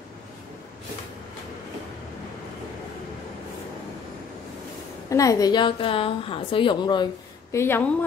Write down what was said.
Cái này thì do họ sử dụng rồi, cái giống.